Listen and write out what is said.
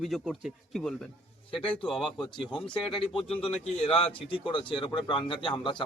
অভিযোগ করছে, কি বলবেন? সেটাই তো অবাক হচ্ছি, হোম সেক্রেটারি পর্যন্ত নাকি এরা চিঠি করেছে, এর উপরে প্রাণঘাতী হামলা।